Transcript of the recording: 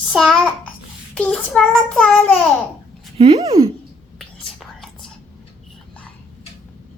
Sir, principal আছে আমাদের। হুম। Principal আছে।